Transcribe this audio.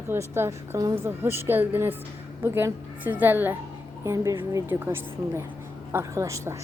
Arkadaşlar, kanalımıza hoş geldiniz. Bugün sizlerle yeni bir video karşısındayım. Arkadaşlar.